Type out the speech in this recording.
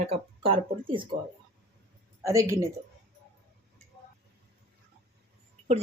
Cup కారపొడి తీసుకోవాలి అదే గిన్నెతో. ఇప్పుడు.